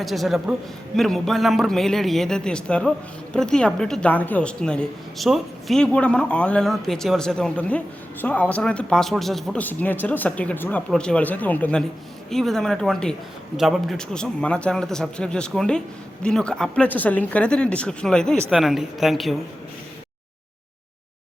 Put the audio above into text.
చేసేటప్పుడు మీరు mobile number, mail ID ఏదైతే ఇస్తారో ప్రతి అప్డేట్ దానికే వస్తుందండి. సో ఫీ కూడా మనం ఆన్లైన్లో పే చేయవలసి అయితే ఉంటుంది. సో అవసరమైతే passport size photo, signature, certificates కూడా అప్లోడ్ చేయవలసి అయితే ఉంటుందండి. ఈ విధమైనటువంటి జాబ్ అప్డేట్స్ కోసం మన ఛానల్ అయితే సబ్స్క్రైబ్ చేసుకోండి. దీని యొక్క అప్లై చేసే లింక్ అనేది నేను డిస్క్రిప్షన్లో అయితే ఇస్తానండి. Thank you.